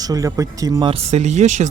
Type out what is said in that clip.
Ля Петі Марсельє.